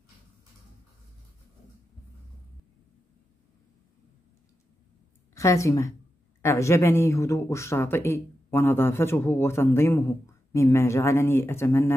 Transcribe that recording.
خاتمة. أعجبني هدوء الشاطئ ونظافته وتنظيمه، مما جعلني أتمنى.